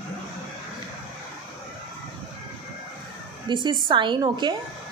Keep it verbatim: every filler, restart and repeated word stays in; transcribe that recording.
This is sign, okay.